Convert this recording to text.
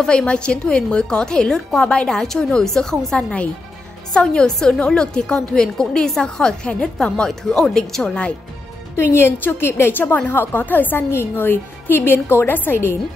Vậy mà chiến thuyền mới có thể lướt qua bãi đá trôi nổi giữa không gian này. Sau nhiều sự nỗ lực thì con thuyền cũng đi ra khỏi khe nứt và mọi thứ ổn định trở lại. Tuy nhiên, chưa kịp để cho bọn họ có thời gian nghỉ ngơi thì biến cố đã xảy đến.